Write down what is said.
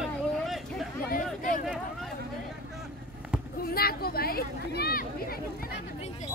घुम्न आएको भाइ।